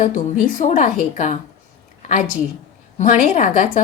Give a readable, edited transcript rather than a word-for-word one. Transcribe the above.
तुम्ही सोडा हे का? आजी म्हणे रागाचा.